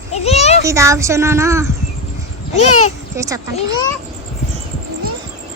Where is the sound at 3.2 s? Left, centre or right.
Centre.